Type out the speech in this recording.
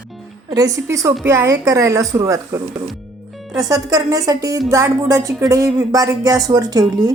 Recipe सोपी आहे, करायला सुरुवात करू. प्रसाद करण्यासाठी जाड बुडाची कढई बारीक गॅसवर ठेवली.